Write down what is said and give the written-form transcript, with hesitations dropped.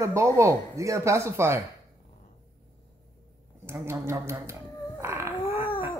A bobo. You get a pacifier.